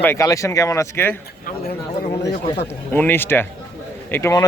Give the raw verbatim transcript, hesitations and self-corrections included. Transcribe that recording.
ভাই, কালেকশন কেমন আজকে? উনিশটা। একটু মনে।